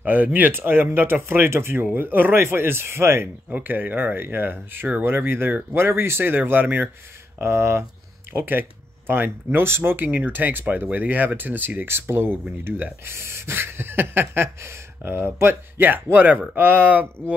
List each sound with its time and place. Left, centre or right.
0.0 s speech: right
1.9 s speech: right
3.6 s speech: right
7.3 s speech: right
8.3 s speech: right